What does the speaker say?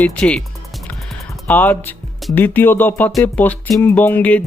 হয়েছে। আজ দ্বিতীয় দফাতে পশ্চিমবঙ্গে।